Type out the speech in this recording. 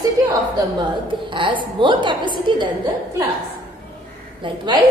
Of the mug has more capacity than the glass. Likewise,